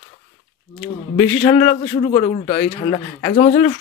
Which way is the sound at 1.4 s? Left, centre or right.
Centre.